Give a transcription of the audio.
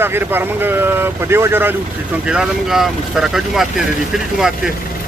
هغې لپاره موږ په دې وجه رالو چې چونکې دا زموږ مشترکه جومات دی، د دې کلي جومات دی.